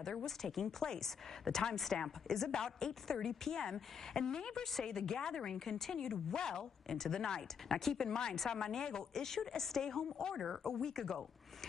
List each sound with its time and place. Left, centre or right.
0.0 s a woman's voice: centre